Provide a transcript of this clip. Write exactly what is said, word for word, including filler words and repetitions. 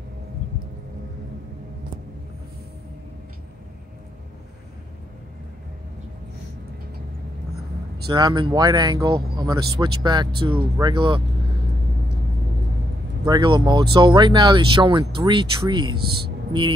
So now I'm in wide angle. I'm gonna switch back to regular, regular mode. So right now it's showing three trees, meaning